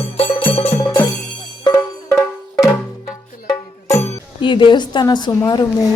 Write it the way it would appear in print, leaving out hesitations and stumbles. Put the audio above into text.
ಈ ದೇವಸ್ಥಾನ ಸುಮಾರು.